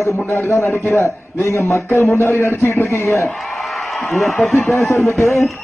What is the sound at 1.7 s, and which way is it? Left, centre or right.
A man's voice, left.